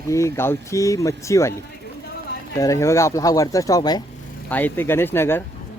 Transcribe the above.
की गावची मच्छीवाली. तर हे बघा, आपला हा वरचा स्टॉप आहे, हा इथे गणेश नगर.